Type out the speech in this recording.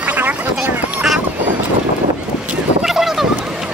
Medyo yung araw.